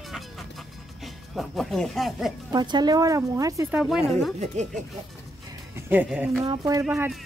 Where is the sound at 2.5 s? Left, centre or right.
Centre.